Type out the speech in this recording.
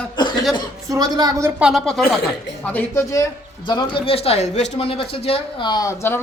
त्याच्या सुरुवातीला अगोदर पाला पातळ टाका. आता इथं जे जनावरचं वेस्ट आहे, वेस्ट म्हणण्यापेक्षा जे जनावर.